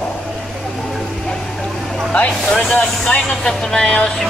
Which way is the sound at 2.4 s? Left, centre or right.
Centre.